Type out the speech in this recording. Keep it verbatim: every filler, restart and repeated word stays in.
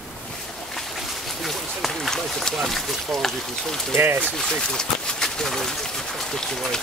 You've got essentially make a plan as far as you can see. So Yes. You can see to the, the, the away.